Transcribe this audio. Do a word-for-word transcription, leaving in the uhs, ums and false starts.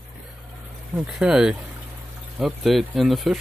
Okay, update in the fish.